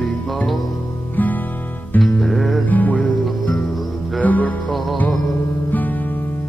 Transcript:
Bond, and we'll never part.